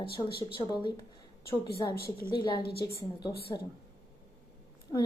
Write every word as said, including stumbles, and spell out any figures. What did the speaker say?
Çalışıp çabalayıp çok güzel bir şekilde ilerleyeceksiniz dostlarım.